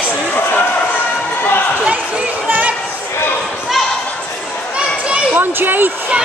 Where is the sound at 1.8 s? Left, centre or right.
Right.